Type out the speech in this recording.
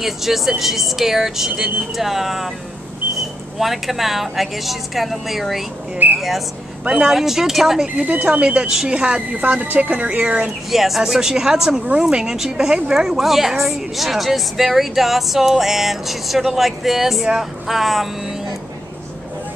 It's just that she's scared. She didn't want to come out. I guess she's kind of leery. Yeah. Yes. But now you did tell me that you found a tick in her ear, and yes, so she had some grooming, and she behaved very well. Yes, she's just very docile, and she's sort of like this. Yeah.